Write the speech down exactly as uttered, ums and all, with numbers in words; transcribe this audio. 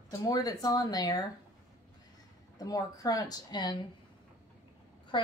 The more that's on there, the more crunch and